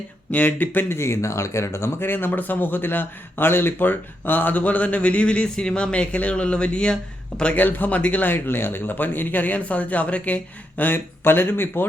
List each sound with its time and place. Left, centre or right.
0.3 s speech: left
0.9 s speech: left
2.0 s a man's voice: left; by 7.5 s centre
7.5 s speech: left